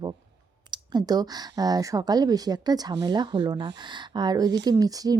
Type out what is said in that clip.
তো সকালে বেশি একটা ঝামেলা হলো না। আর ওইদিকে মিছরির।